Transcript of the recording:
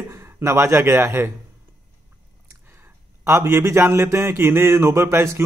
नवाजा गया है। आप ये भी जान लेते हैं कि इन्हें नोबेल प्राइज़ क्यों